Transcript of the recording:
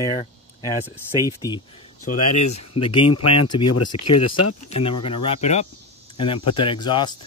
There as safety. So that is the game plan to be able to secure this up, and then we're going to wrap it up and then put that exhaust.